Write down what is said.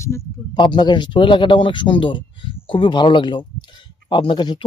পাবনা কৃষ্ণপুর এলাকাটা অনেক সুন্দর, খুবই ভালো লাগলো পাবনা কৃষ্ণপুর।